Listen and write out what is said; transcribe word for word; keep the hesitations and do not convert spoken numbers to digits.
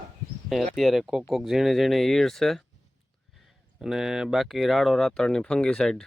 અત્યારે કોક કોક ઝીણી ઝીણી ઈળ છે અને બાકી રાડો રાતળની ફંગીસાઇડ.